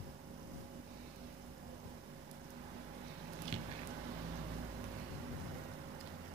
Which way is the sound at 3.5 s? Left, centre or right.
Right.